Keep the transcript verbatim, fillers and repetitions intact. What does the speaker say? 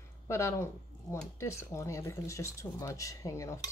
But I don't want this on here because it's just too much hanging off.